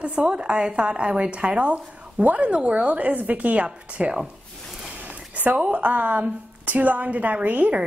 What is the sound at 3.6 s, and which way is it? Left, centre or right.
Speech, centre.